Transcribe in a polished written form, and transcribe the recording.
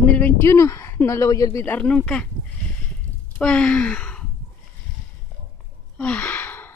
2021, no lo voy a olvidar nunca. Wow. Wow.